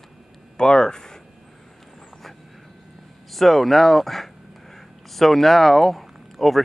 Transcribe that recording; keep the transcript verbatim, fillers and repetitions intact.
Barf. So now, so now over